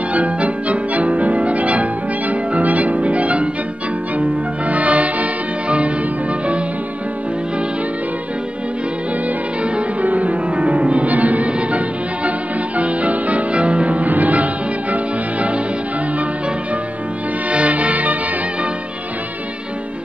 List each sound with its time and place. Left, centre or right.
0.1 s music: right
10.0 s music: right
17.5 s music: right